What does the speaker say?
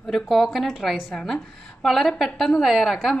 ഒരു കോക്കനട്ട് റൈസാണ്. വളരെ പെട്ടെന്ന് തയ്യാറാക്കാം.